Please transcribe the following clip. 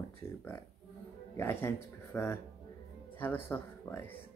Want to, but yeah, I tend to prefer to have a soft voice.